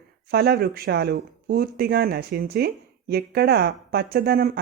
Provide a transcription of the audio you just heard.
ఫలవృక్షాలు పూర్తిగా నశించి ఎక్కడా పచ్చదనం.